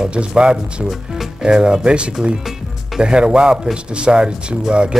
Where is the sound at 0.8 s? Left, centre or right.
Centre.